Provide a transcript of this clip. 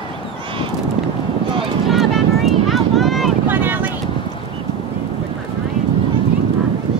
Good job, Emery. Out wide. Come on, Allie.